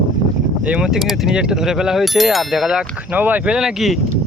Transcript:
এই মুহূর্তে কিন্তু তিন চারটে ধরে ফেলা হয়েছে। আর দেখা যাক, নব ভাই পেলে নাকি?